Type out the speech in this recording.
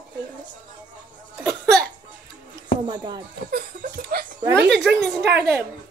Oh my god. You have to drink this entire thing.